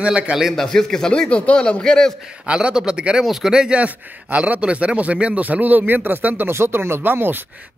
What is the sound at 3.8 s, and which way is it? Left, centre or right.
Speech, right.